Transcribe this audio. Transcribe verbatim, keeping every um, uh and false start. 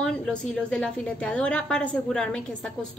Los hilos de la fileteadora para asegurarme que esta costura